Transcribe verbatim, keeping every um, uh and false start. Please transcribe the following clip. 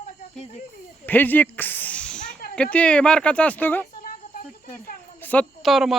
Physics. किती मार्काचा असतो ग? सत्तर. सत्तर.